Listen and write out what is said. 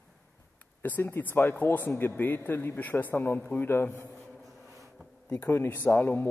Es sind die zwei großen Gebete, liebe Schwestern und Brüder, die König Salomo